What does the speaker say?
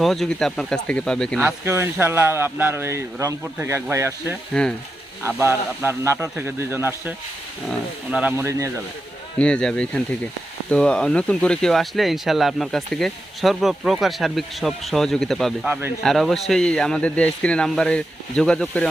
সহযোগিতা আপনার কাছ থেকে পাবে কিনা? আজকেও ইনশাল্লাহ আপনার ওই রংপুর থেকে এক ভাই আসছে, আবার আপনার নাটোর থেকে দুইজন আসছে, ওনারা মুড়ি নিয়ে যাবে। নিয়ে যাবে এখান থেকে। তো নতুন করে কেউ আসলে ইনশাল্লাহ আপনার কাছ থেকে সর্বপ্রকার সার্বিক সব সহযোগিতা পাবে। পাবে। আর অবশ্যই আমাদের দেওয়া স্ক্রিনে নাম্বারে যোগাযোগ করে।